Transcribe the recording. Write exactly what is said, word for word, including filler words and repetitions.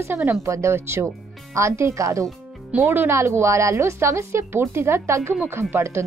ఉపశమనం పొందవచ్చు. అంతేకాదు, మూడు నాలుగు వారాల్లో సమస్య పూర్తిగా తగ్గుముఖం పడుతుంది.